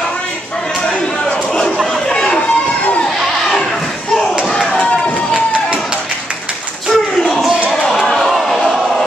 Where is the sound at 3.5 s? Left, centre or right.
Centre.